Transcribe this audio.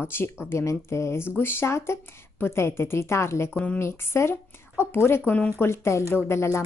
Noci ovviamente sgusciate, potete tritarle con un mixer oppure con un coltello dalla lama.